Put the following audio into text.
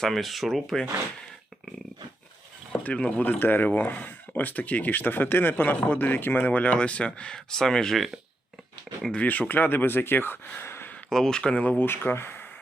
Самі шурупи. Потрібно буде дерево. Ось такі якісь штафетини понаходив, які в мене валялися. Самі ж дві шухляди, без яких ловушка не ловушка.